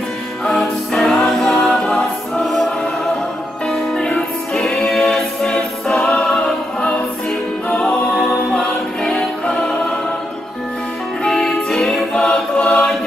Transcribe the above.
От всякого зла, людские сердца от земного греха. Приди, поклоняйся.